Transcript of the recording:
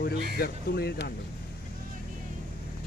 ഒരു ഗർത്തുണി കാണുന്നത്.